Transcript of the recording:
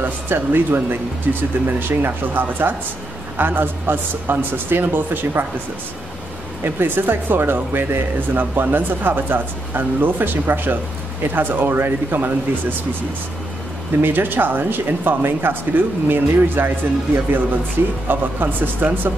Are steadily dwindling due to diminishing natural habitats and unsustainable fishing practices. In places like Florida, where there is an abundance of habitats and low fishing pressure, it has already become an invasive species. The major challenge in farming Cascadu mainly resides in the availability of a consistent supply.